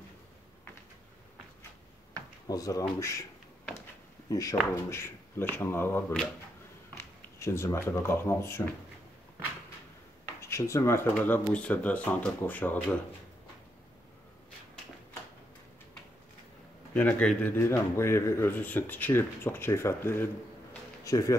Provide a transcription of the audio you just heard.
Hazırlanmış, inşa olunmuş pilləkənlər var belə. İkinci mərtəbə qalxmaq üçün. İkinci mərtəbədə bu hissədə sanitar qovşağıdır. Yenə qeyd edirəm, bu evi özü üçün tikib, çox keyfiyyətli ev. Keyfiyyət.